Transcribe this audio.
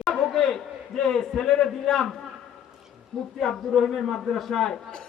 ভোগে যে ছেলেরে দিলাম মুফতি আব্দুর রহিমের মাদ্রাসায়।